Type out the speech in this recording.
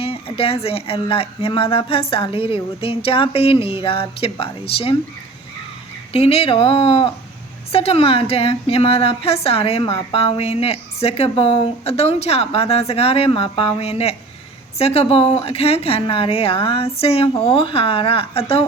အတန်းစဉ်အလိုက်မြန်မာစာဖတ်စာလေးတွေကိုသင်ကြားပေးနေတာဖြစ်ပါတယ်ရှင်။ဒီနေ့တော့ဆဋ္ဌမတန်းမြန်မာစာဖတ်စာထဲမှာပါဝင်တဲ့စကားပုံအသုံးချဘာသာစကားထဲမှာပါဝင်တဲ့စကားပုံအခန်းကဏ္ဍထဲဟာဆင်ဝေါဟာရအသုံး